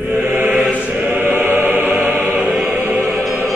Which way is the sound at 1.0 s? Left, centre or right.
Right.